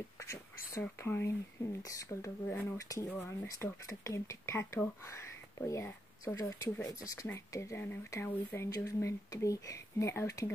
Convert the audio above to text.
Serpine, Skullduggery, I know it's T-O, I messed up the game tic-tac-toe, but yeah, so there are two phases connected, and every time Revenge was meant to be, I think.